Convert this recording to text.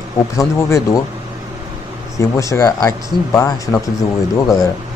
Opção desenvolvedor. Se eu vou chegar aqui embaixo na opção desenvolvedor, galera.